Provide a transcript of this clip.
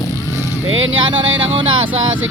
Pinyano na yung nanguna sa.